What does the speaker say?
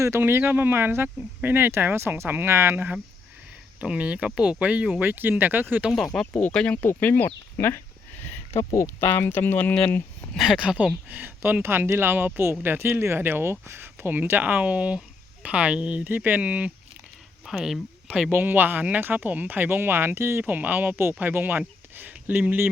คือตรงนี้ก็ประมาณสักไม่แน่ใจว่า2-3งานนะครับ ตรงนี้ก็ปลูกไว้อยู่ไว้กิน แต่ก็คือต้องบอกว่าปลูกก็ยังปลูกไม่หมดนะ ก็ปลูกตามจำนวนเงินนะครับผมต้นพันธุ์ที่เรามาปลูกเดี๋ยวที่เหลือเดี๋ยวผมจะเอาไผ่ที่เป็น ไผ่บงหวานนะครับผมไผ่บงหวานที่ผมเอามาปลูกไผ่บงหวาน ริม